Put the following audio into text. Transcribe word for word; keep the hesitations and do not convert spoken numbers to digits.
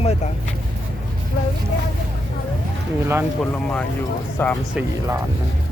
มีร้านผลไม้อยู่สามสี่ร้านนะ